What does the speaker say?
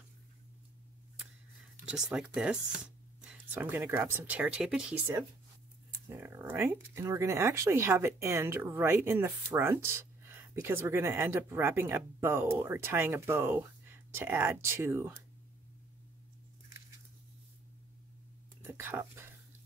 Just like this. So I'm going to grab some tear tape adhesive. All right, and we're going to actually have it end right in the front because we're going to end up wrapping a bow or tying a bow to add to the cup.